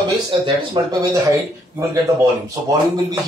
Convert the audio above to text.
Base, and that is multiplied by the height, you will get the volume. So volume will be